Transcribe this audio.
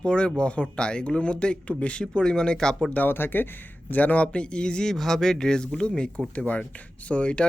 কাপড়ের বহরটা, এগুলোর মধ্যে একটু বেশি পরিমাণে কাপড় দেওয়া থাকে যেন আপনি ইজিভাবে ড্রেসগুলো মেক করতে পারেন। সো এটা।